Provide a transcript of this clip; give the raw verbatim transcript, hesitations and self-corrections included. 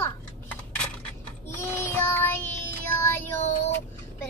E I E I O.